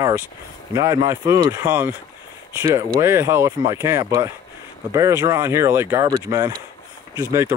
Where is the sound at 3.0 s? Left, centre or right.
Centre.